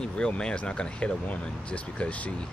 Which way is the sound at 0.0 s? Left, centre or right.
Centre.